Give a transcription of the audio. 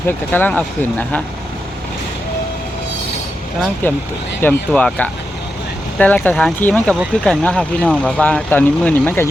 เพิ่นก็กำลังเอาขึ้นนะคะ กำลังเตรียมตัวกะ แต่ละสถานที่มันก็บ่คือกันเนาะค่ะพี่น้องแบบว่าตอนนี้มื้อนี้มันก็